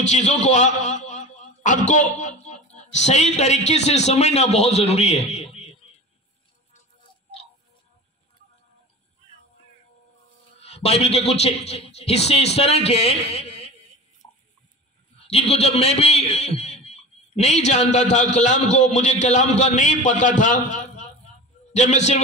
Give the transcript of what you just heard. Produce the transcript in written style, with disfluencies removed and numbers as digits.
चीजों को आपको सही तरीके से समझना बहुत जरूरी है। बाइबल के कुछ हिस्से इस तरह के जिनको जब मैं भी नहीं जानता था, कलाम को, मुझे कलाम का नहीं पता था, जब मैं सिर्फ।